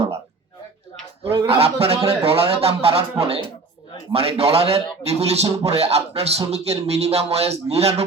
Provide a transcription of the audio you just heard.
Dollar. আর আপনার এখানে ডলারের দাম বাড়ার ফলে, মানে ডলারের ডিভ্যালুয়েশন পরে আপনার শ্রমিকের মিনিমাম ওয়েজ 99।